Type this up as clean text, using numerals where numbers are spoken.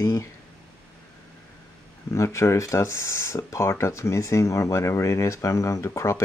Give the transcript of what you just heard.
I'm not sure if that's a part that's missing or whatever it is, but I'm going to crop